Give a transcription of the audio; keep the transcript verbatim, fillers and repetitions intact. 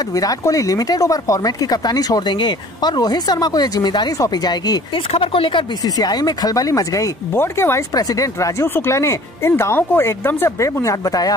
Virat Kohli limited over format की कप्तानी छोड़ देंगे और रोहित शर्मा को यह जिम्मेदारी सौंपी जाएगी। इस खबर को लेकर बीसीसीआई में खलबली मच गई। बोर्ड के वाइस प्रेसिडेंट राजीव शुक्ला ने इन दावों को एकदम से बेबुनियाद बताया।